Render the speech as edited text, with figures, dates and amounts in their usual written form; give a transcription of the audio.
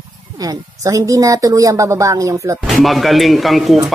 Ayan. So, hindi na tuluyang bababa ang iyong float. Magaling kang kupa.